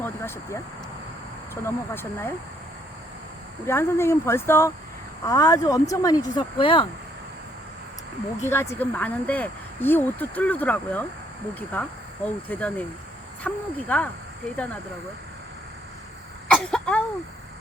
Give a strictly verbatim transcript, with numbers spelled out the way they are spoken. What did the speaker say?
어디 가셨대요? 저 넘어가셨나요? 우리 한 선생님 벌써 아주 엄청 많이 주셨고요. 모기가 지금 많은데 이 옷도 뚫르더라고요. 모기가. 어우, 대단해요. 산모기가 대단하더라고요. 아우.